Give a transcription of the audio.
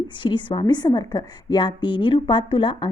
श्री स्वामी समर्थ या तिन्ही रूपात तुला.